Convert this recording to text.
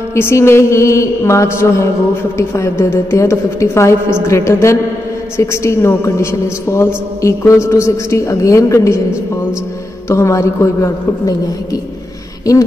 इसी में ही मार्क्स जो हैं वो 55 दे देते हैं। तो 55 is greater than 60, no condition is false, equals to 60, again condition is false, तो हमारी कोई भी आउटपुट नहीं आएगी। इन।